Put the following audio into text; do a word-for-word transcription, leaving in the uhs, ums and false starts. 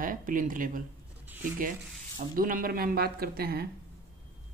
है plinth level. ठीक है, अब दो नंबर में हम बात करते हैं।